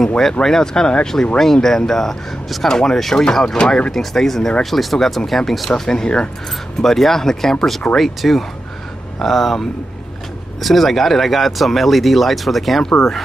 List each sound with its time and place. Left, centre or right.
0.3 s speech: centre
5.9 s speech: centre